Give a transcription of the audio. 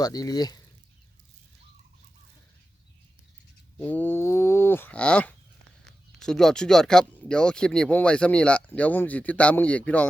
อดอีหลี โอ้ เอา สุดยอด สุดยอดครับ เดี๋ยวคลิปนี้ผมไว้ส่ำนี้ละ เดี๋ยวผมสิติดตามเบิ่งอีกพี่น้อง